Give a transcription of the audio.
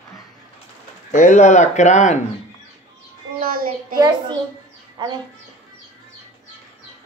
El alacrán. No le tengo. Yo sí. A ver.